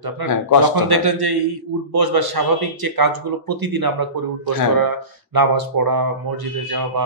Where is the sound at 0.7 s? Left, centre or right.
Right.